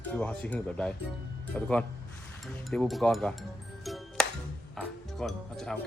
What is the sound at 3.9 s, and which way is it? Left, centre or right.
Music, centre.